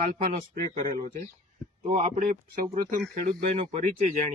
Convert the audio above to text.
આલ્ફાનો spray કરેલો છે. તો આપણે સૌપ્રથમ ખેડૂતભાઈનો પરિચય જાણીએ.